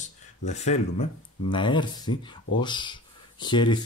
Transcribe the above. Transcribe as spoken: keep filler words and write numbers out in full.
Δεν θέλουμε να έρθει ως χέρι.